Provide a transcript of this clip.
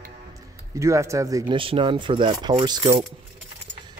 You do have to have the ignition on for that power scope.